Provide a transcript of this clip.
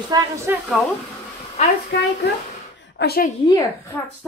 Daar een cirkel. Uitkijken. Als jij hier gaat staan.